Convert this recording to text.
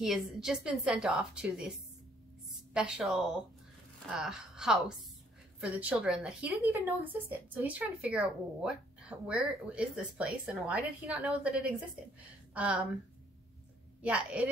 He has just been sent off to this special house for the children that he didn't even know existed. So he's trying to figure out where is this place and why did he not know that it existed? Yeah, it